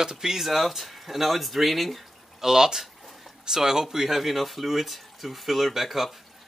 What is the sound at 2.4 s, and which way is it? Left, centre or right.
Speech, centre.